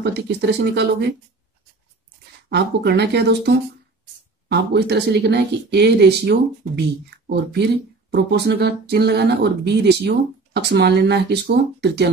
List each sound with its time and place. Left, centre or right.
0.0 s speech: right
2.5 s speech: right